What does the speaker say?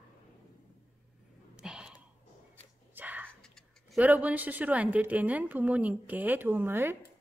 네. 자, 여러분 스스로 안 될 때는 부모님께 도움을